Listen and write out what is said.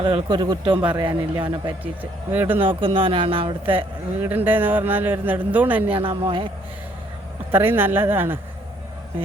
ആളുകൾക്കൊരു കുറ്റവും പറയാനില്ല അവനെ പറ്റിയിട്ട്. വീട് നോക്കുന്നവനാണ്. അവിടുത്തെ വീടിന്റെ എന്ന് പറഞ്ഞാൽ ഒരു നെടുന്തൂണ് തന്നെയാണ് ആ മോൻ. അത്രയും നല്ലതാണ്.